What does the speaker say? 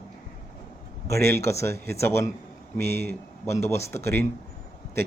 घडेल कसं ह्याचा पण मी बंदोबस्त करीन.